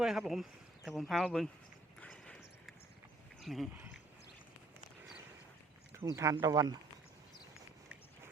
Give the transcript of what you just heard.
ด้วยครับผม แต่ผมพามาเบิง นี่ ทุ่งทานตะวัน